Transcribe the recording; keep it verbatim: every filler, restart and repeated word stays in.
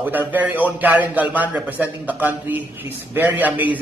With our very own Karen Galman representing the country. She's very amazing.